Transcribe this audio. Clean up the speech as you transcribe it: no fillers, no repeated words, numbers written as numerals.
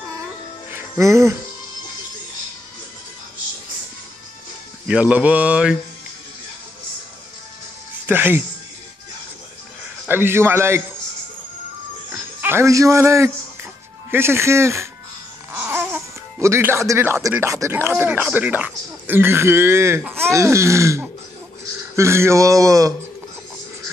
يلا باي. استحي. عيب الشوم عليك، عيب الشوم عليك يا شيخ. يا بابا.